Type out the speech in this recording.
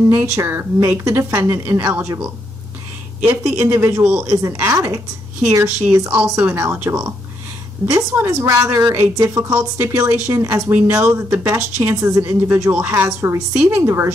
Nature make the defendant ineligible. If the individual is an addict, he or she is also ineligible. This one is rather a difficult stipulation, as we know that the best chances an individual has for receiving diversion